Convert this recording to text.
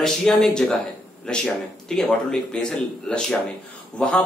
Russia में एक जगह है, रशिया में, ठीक है, वाटरलू एक प्लेस है रशिया में, वहां।